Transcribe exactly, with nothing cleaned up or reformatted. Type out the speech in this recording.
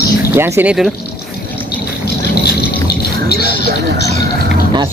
Yang sini dulu. Nah.